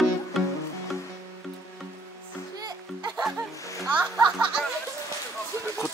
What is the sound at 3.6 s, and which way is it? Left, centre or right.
Music, left.